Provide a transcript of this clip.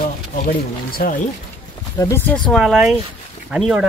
अगाडि हुनुहुन्छ है। र विशेष उहाँलाई हामी एउटा।